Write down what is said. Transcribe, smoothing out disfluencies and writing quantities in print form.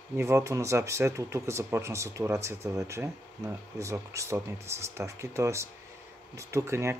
Нивото на запис. Ето от тук започна сатурацията вече на високочастотните съставки, т.е. до тук някъде.